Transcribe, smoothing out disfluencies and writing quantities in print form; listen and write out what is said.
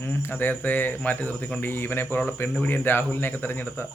അദ്ദേഹത്തെ മാറ്റി നിർത്തിക്കൊണ്ട് ഈ ഇവനെ പോലുള്ള പെണ്ണുപിടിയൻ രാഹുലിനെയൊക്കെ തിരഞ്ഞെടുത്ത.